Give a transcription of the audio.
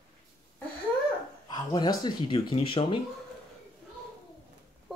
Uh-huh. Oh, what else did he do? Can you show me?